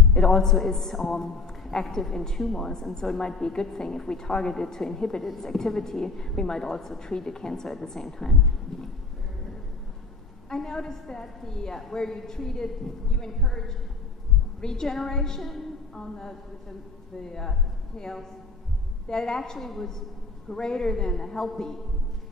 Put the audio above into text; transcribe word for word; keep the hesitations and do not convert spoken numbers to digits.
It also is um, active in tumors, and so it might be a good thing if we target it to inhibit its activity, we might also treat the cancer at the same time. I noticed that the, uh, where you treated, you encouraged regeneration on the, with the, the uh, tails, that it actually was greater than the healthy.